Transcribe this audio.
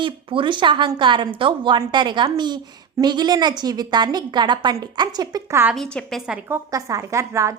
పురుష అహంకారంతో ఒంటరిగా మీ మిగిలిన జీవితాన్ని గడపండి అని చెప్పి కావ్య చెప్పేసరికి ఒక్కసారిగా రాజు.